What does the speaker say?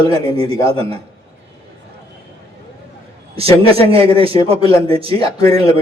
నేను ఇది కాదన్నా. శంగ శంగ ఎగిరే చేప పిల్లని తెచ్చి అక్వేరియంలో.